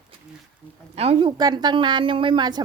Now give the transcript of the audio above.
เอาอยู่กันตั้งนานยังไม่มา